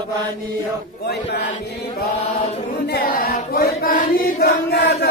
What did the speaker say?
पानी हो, कोही पानी बलुना, कोही पानी गंगा।